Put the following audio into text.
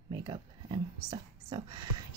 makeup and stuff. So.